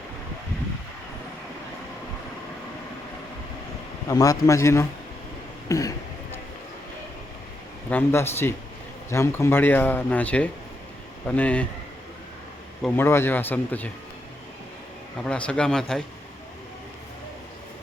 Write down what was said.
આ મહાત્માજીનો રામદાસજી જામખંભાળિયાના છે અને બહુ મળવા જેવા સંત છે. આપણા સગામાં થાય.